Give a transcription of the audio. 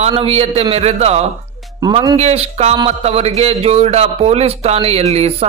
ಮಾನವೀಯತೆ ಮೆರೆದ ಮಂಗೇಶ್ ಕಾಮತ್ ಅವರಿಗೆ ಜೋಯಿಡಾ ಪೊಲೀಸ್ ಠಾಣೆಯಲ್ಲಿ.